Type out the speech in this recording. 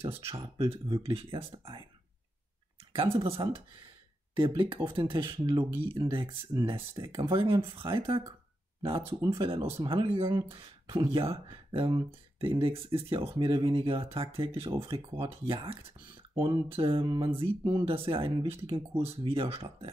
Das Chartbild wirklich erst ein. Ganz interessant, der Blick auf den Technologieindex Nasdaq. Am vergangenen Freitag nahezu unverändert aus dem Handel gegangen. Nun ja, der Index ist ja auch mehr oder weniger tagtäglich auf Rekordjagd und man sieht nun, dass er einen wichtigen Kurswiderstand